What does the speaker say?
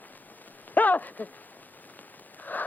Ah!